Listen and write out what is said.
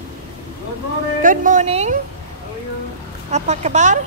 Good morning. Good morning. How are you? Apa kabar?